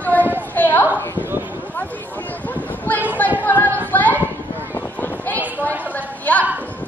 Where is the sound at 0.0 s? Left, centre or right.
Left.